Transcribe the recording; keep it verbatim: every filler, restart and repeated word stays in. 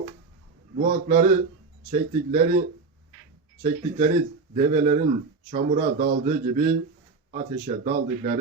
Bu hakları çektikleri çektikleri develerin çamura daldığı gibi ateşe daldıkları.